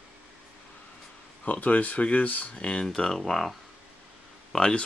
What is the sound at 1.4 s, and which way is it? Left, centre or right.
Speech, left.